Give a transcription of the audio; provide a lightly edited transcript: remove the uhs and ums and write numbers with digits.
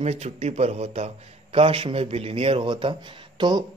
मैं छुट्टी पर होता, काश मैं बिलियनियर होता। तो।